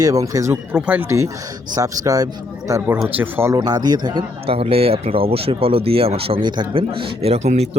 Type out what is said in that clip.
এবং Facebook প্রোফাইলটি subscribe, তারপর হচ্ছে ফলো না দিয়ে থাকেন, তাহলে আপনারা অবশ্যই ফলো দিয়ে আমার সঙ্গেই থাকবেন। এরকম নিত্য।